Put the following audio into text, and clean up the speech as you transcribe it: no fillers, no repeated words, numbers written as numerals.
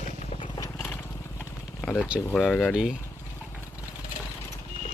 আর হচ্ছে ঘোড়ার গাড়ি।